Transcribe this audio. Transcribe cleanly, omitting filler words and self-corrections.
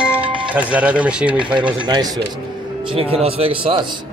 Because that other machine we played wasn't nice to us. Jimmy King Las Vegas Slots.